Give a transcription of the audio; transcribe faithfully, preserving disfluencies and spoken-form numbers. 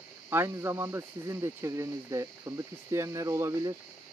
Aynı zamanda sizin de çevrenizde fındık isteyenler olabilir.